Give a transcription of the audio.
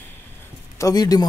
तभी डिमांड।